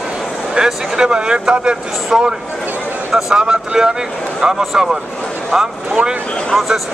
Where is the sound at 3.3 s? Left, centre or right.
Centre.